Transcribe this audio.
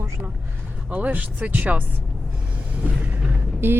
Можна. Але ж це час. І